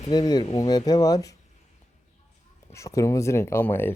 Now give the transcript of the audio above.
Getirebilir. UMP var. Şu kırmızı renk ama.